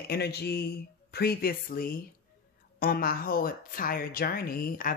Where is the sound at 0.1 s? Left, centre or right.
Left.